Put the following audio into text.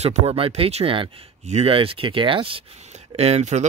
Support my Patreon. You guys kick ass. And for